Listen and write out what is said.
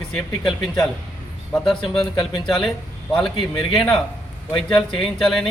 Safety కల్పించాలి, భద్రత సిబ్బంది కల్పించాలి, వాళ్ళకి మెరుగైన వైద్యాలు చేయించాలని.